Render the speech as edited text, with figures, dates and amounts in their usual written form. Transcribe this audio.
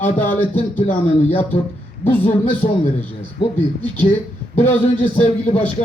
Adaletin planını yapıp bu zulme son vereceğiz. Bu bir. İki, biraz önce sevgili başkan